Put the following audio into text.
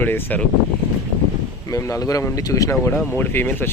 కూడా వేస్తారు. మేము నలుగురం ఉండి చూసినా కూడా 3 ఫీమేల్స్.